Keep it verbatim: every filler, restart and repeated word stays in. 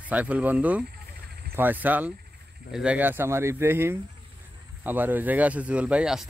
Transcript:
সাইফুল বন্ধু, ফয়সাল, এই জায়গায় আছে আমার ইব্রাহিম, আবার ওই জায়গায় আছে জুয়েল ভাই।